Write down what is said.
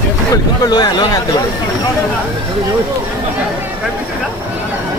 ಕುತ್ಕೊಳ್ಳಿ, ಕುತ್ಕೊಳ್ಳಿ, ಲೋಂಗ್.